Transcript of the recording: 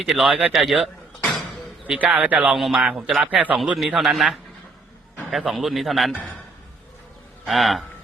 700ก็จะเยอะ ตีก้าก็จะลองลงมา ผมจะรับแค่สองรุ่นนี้เท่านั้นนะ แค่สองรุ่นนี้เท่านั้น